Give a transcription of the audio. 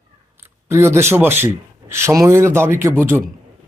প্রিয় দেশবাসী, সময়ের দাবিকে বুঝুন।